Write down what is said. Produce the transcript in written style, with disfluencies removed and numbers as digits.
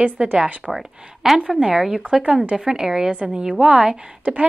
Is the dashboard, and from there you click on the different areas in the UI depending.